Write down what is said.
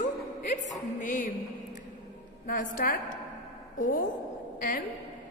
Its name. Now start. O N.